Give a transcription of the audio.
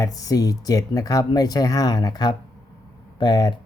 847 นะครับ ไม่ใช่ 5 นะครับ 8